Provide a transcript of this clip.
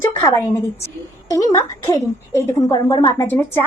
খাবার এনে দিচ্ছি। এই নিন মা, খেয়ে নিন। এই দেখুন গরম গরম আপনার জন্য চা।